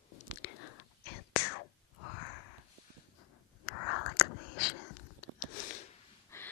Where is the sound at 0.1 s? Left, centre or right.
Left.